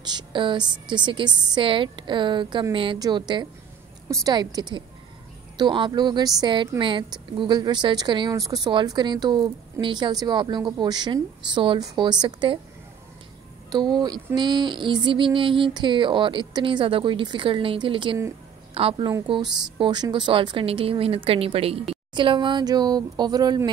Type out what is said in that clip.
जैसे कि सेट का मैथ जो होता है उस टाइप के थे। तो आप लोग अगर सेट मैथ गूगल पर सर्च करें और उसको सॉल्व करें तो मेरे ख्याल से वो आप लोगों का पोर्शन सॉल्व हो सकता है। तो वो इतने इजी भी नहीं थे और इतने ज़्यादा कोई डिफ़िकल्ट नहीं थे, लेकिन आप लोगों को उस पोर्शन को सॉल्व करने के लिए मेहनत करनी पड़ेगी। इसके अलावा जो ओवरऑल।